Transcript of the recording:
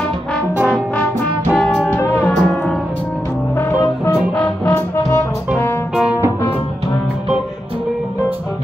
(no speech)